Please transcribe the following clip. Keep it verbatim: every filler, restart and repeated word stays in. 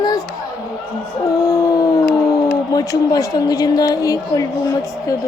Oo, maçın başlangıcında ilk gol bulmak istiyordu.